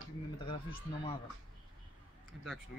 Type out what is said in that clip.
Την μεταγραφή σου στην ομάδα. Εντάξει,